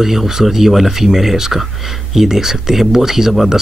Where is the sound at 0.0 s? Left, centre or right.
Centre.